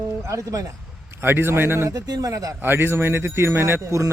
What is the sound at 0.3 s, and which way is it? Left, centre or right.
Speech, right.